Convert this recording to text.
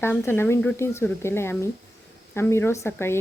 आता आमचं नवीन रुटीन सुरू केलं आहे आम्ही. आम्ही रोज सकाळी.